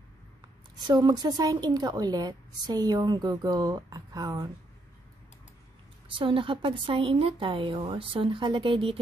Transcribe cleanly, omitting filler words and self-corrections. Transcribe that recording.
So, magsa-sign in ka ulit sa iyong Google account. So, nakapag-sign in na tayo. So, nakalagay dito.